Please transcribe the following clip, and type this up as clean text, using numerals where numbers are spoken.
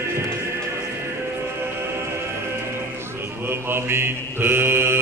Să luăm aminte.